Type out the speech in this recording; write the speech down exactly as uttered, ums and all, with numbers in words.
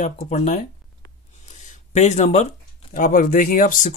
आपको पढ़ना है। पेज नंबर आप अगर देखेंगे आप।